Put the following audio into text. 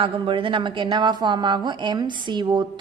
ஆகும் பொழுது நமக்கு என்னவா ஃபார்ம் ஆகும்? MCO3.